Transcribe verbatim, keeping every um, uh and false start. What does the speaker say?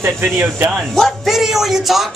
That video done. What video are you talking?